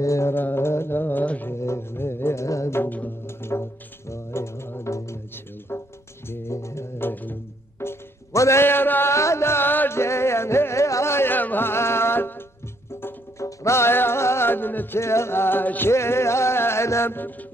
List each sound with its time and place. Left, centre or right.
0.0 s music: left
0.3 s music: left
1.2 s music: left
1.5 s music: left
2.4 s music: left
3.3 s music: left
4.1 s didgeridoo: left
5.7 s music: left
7.1 s music: left
7.8 s music: left
9.1 s music: left
13.4 s music: left
15.0 s music: left
15.9 s music: left